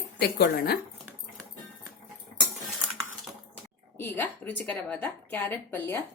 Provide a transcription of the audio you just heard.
ತೆಕ್ಕೊಳ್ಳೋಣ. ಈಗ ರುಚಿಕರವಾದ ಕ್ಯಾರೆಟ್ ಪಲ್ಯ.